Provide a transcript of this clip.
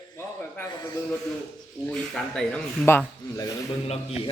บอกไปพาไปเบิ่งรถอยู่อูอีสานใต้น้ำ บ่ แล้วก็ไปเบิ่งล็อกกี้.